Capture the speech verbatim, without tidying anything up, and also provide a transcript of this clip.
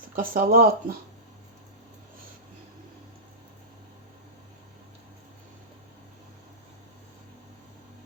Така салатна.